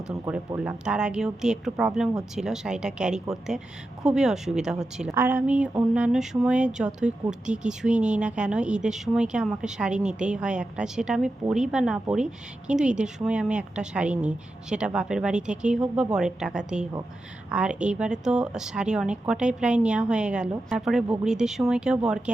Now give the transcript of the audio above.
মতন করে পরলাম। তার আগে অবধি একটু প্রবলেম হচ্ছিল, শাড়িটা ক্যারি করতে খুবই অসুবিধা হচ্ছিল। আর আমি অন্যান্য সময়ে যতই কুর্তি কিছুই নিই না কেন, ঈদের সময়কে আমাকে শাড়ি নিতেই হয় একটা, সেটা আমি পরি বা না পরি, কিন্তু ঈদের সময় আমি একটা শাড়ি নিই, সেটা বাপের বাড়ি থেকেই হোক বা বরের টাকাতেই হোক। আর এইবারে তো শাড়ি অনেক কটাই প্রায় নেওয়া হয়ে গেল। তারপরে বকরিদের সময়কেও বরকে।